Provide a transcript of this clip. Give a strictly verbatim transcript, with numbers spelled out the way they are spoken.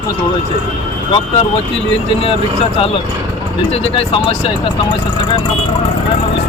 सोडवायचे. डॉक्टर, वकील, इंजिनियर, रिक्षा चालक यांचे जे काही समस्या आहेत, त्या समस्या सगळ्यांना पूर्ण सगळ्यांना.